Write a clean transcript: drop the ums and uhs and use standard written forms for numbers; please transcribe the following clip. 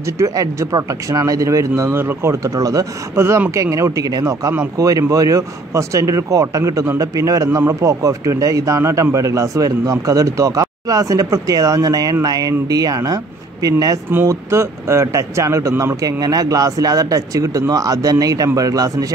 Edge to edge പ്രൊട്ടക്ഷനാണ് ഇതിന് വരുന്നതെന്ന് കൊടുത്തിട്ടുള്ളത്. അപ്പോൾ ഇത് നമുക്ക് എങ്ങനെ ഒട്ടിക്കണേന്ന് നോക്കാം. നമുക്ക് വരുമ്പോൾ ഒരു ഫസ്റ്റ് അതിന്റെ ഒരു കോട്ടം കിട്ടുന്നുണ്ട്. പിന്നെ വരുന്നത് നമ്മൾ പോക്കോ F2-ന്റെ ഇതാണ് ടെമ്പേർഡ് ഗ്ലാസ് വരുന്നത്. നമുക്കത് എടുത്ത് നോക്കാം. ഗ്ലാസിന്റെ പ്രത്യേകത എന്ന് പറഞ്ഞാൽ 9D ആണ്. പിന്നെ സ്മൂത്ത് ടച്ചാണ് കിട്ടുന്നത്. നമുക്ക് എങ്ങനെ ഗ്ലാസ്സില്ലാതെ ടച്ച് കിട്ടുന്നോ അത് തന്നെ ഈ ടെമ്പേർഡ് ഗ്ലാസ്സിന്.